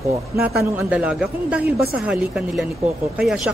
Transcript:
Natanong ang dalaga kung dahil ba sa halikan nila ni Coco kaya siya